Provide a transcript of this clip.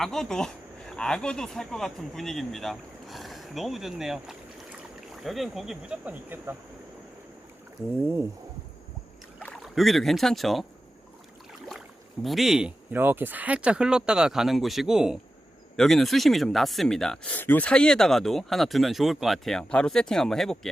악어도 살 것 같은 분위기입니다. 너무 좋네요. 여긴 고기 무조건 있겠다. 오, 여기도 괜찮죠? 물이 이렇게 살짝 흘렀다가 가는 곳이고 여기는 수심이 좀 낮습니다. 요 사이에다가도 하나 두면 좋을 것 같아요. 바로 세팅 한번 해볼게요.